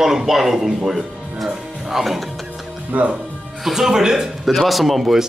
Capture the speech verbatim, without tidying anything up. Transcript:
Gewoon een bar over hem gooien. Ja. Ja, man. Nou, tot zover dit. Dit was hem, man, boys.